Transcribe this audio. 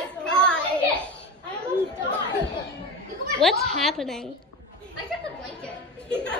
What's happening? I got the blanket.